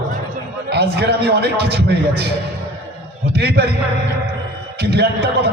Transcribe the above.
আজকের আমি অনেক কিছু হয়ে গেছে, হতেই পারি, কিন্তু একটা কথা।